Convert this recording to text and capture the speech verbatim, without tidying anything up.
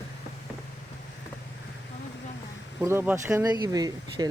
Ama güzel yani. Burada başka ne gibi şeyler?